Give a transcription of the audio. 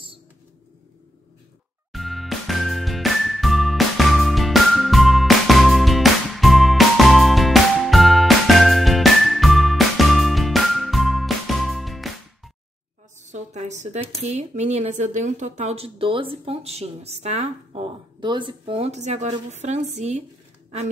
Posso soltar isso daqui. Meninas, eu dei um total de 12 pontinhos, tá? Ó, 12 pontos e agora eu vou franzir a